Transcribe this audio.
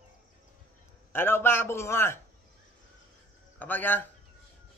Ở đâu ba bông hoa các bác nhá.